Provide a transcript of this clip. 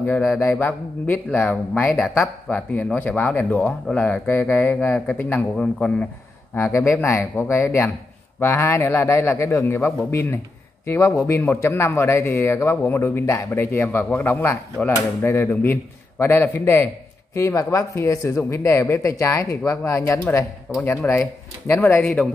Đây bác biết là máy đã tắt và thì nó sẽ báo đèn đỏ. Đó là cái tính năng của cái bếp này có cái đèn. Và hai nữa là đây là cái đường bác bỏ pin này. Khi các bác bỏ pin 1.5 vào đây thì các bác bỏ một đôi pin đại vào đây cho em và các bác đóng lại. Đó là đây là đường pin. Và đây là phím đề. Khi mà các bác sử dụng phím đề ở bếp tay trái thì các bác nhấn vào đây, các bác nhấn vào đây, nhấn vào đây thì đồng.